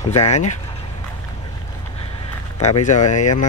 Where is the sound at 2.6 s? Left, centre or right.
Centre.